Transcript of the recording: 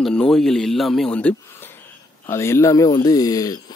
அந்த நோய்கள் எல்லாமே வந்து அதை எல்லாமே வந்து.